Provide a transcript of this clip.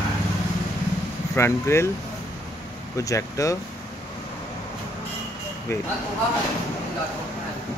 Front grille, projector, wait.